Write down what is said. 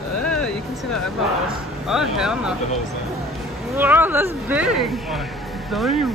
You can see the eyeballs. Oh, hell no. Wow, that's big. Damn.